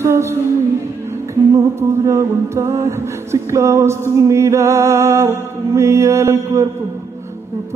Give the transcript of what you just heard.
En mí que no podré aguantar. Si clavas tu mirada, que me hiela el cuerpo.